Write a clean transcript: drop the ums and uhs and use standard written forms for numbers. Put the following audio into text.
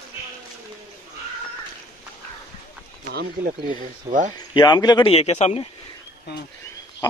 आम की लकड़ी है सुबह। ये आम की लकड़ी है क्या सामने? हाँ।